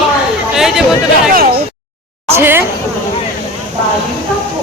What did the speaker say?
এই যে বোতলে রাখছে।